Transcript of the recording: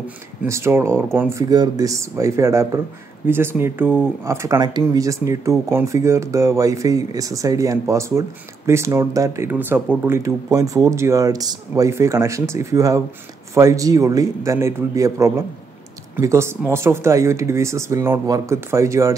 Install or configure this Wi-Fi adapter. We just need to, after connecting, we just need to configure the Wi-Fi SSID and password. Please note that it will support only 2.4 GHz Wi-Fi connections. If you have 5G only, then it will be a problem, because most of the IoT devices will not work with 5 GHz.